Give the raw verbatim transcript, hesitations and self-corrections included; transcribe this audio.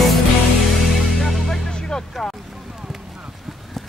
Wejdź do środka.